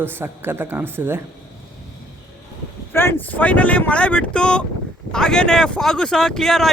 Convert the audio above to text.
ಸಖತ್ತ ಕಾಣಿಸ್ತಿದೆ. Friends, finally ಮಳೆ ಬಿಡ್ತು, ಹಾಗೇನೆ ಫಾಗು ಸಹ ಕ್ಲಿಯರ್.